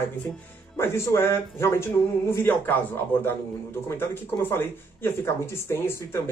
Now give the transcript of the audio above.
Enfim. Mas isso realmente não viria ao caso abordar no documentário, que, como eu falei, ia ficar muito extenso e também.